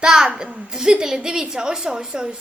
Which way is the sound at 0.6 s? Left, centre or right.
Centre.